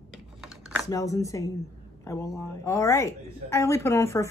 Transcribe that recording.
Smells insane, I won't lie. All right, I only put on for a